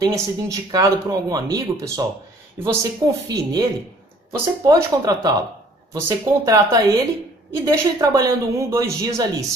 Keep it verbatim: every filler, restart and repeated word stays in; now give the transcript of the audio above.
Tenha sido indicado por algum amigo, pessoal, e você confie nele, você pode contratá-lo. Você contrata ele e deixa ele trabalhando um, dois dias ali.